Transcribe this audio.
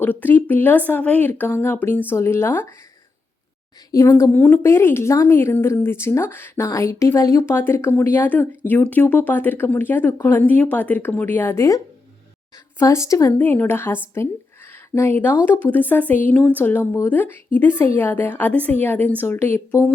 ஒரு 3 பில்லர்ஸாகவே இருக்காங்க அப்படின்னு சொல்லலாம். இவங்க 3 பேர் இல்லாமல் இருந்திருந்துச்சுன்னா நான் ஐடி வேலையும் பார்த்துருக்க முடியாது, யூடியூப்பும் பார்த்துருக்க முடியாது, குழந்தையும் பார்த்துருக்க முடியாது. ஃபர்ஸ்ட்டு வந்து என்னோடய ஹஸ்பண்ட். நான் ஏதாவது புதுசாக செய்யணும்னு சொல்லும்போது இது செய்யாத அது செய்யாதேன்னு சொல்லிட்டு எப்போவுமே.